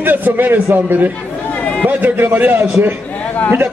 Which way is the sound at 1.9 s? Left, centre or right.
Right.